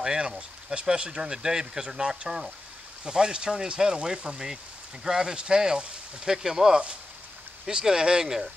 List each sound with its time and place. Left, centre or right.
0.0 s speech: centre